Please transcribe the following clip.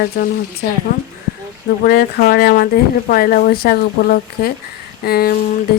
আয়োজন হচ্ছে এখন দুপুরের খাবারে আমাদের পয়লা বৈশাখ উপলক্ষে।